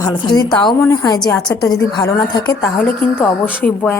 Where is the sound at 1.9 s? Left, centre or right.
Left.